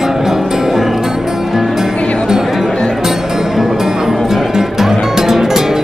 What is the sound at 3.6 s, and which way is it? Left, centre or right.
Music, centre.